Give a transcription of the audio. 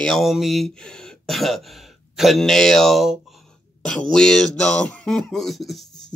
Naomi, Canel, Wisdom.